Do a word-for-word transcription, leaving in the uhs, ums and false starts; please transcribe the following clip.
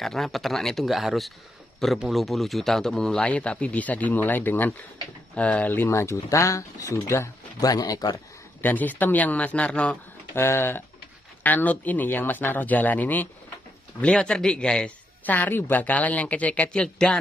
Karena peternakan itu nggak harus berpuluh-puluh juta untuk memulai, tapi bisa dimulai dengan eh, lima juta sudah banyak ekor. Dan sistem yang Mas Narno eh, anut ini, yang Mas Narno jalan ini, beliau cerdik guys. Cari bakalan yang kecil-kecil dan